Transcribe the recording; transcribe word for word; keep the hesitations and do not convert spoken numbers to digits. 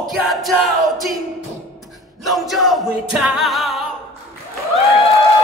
举头前，拢总会头。